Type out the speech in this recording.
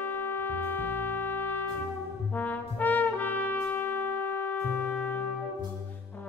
(no speech)